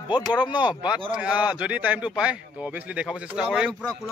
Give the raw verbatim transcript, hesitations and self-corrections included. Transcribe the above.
বহুত গৰম ন, বাট যদি টাইমটো পায় তো অভিয়াছলি দেখাব চেষ্টা কৰিম।